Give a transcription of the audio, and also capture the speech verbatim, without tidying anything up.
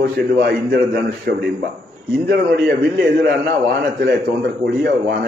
சொல்லுவா இந்திர தனுஷ் அப்படின்பா. இந்திரனுடைய வில் எதிரானா வானத்துல தோன்றக்கூடிய வான.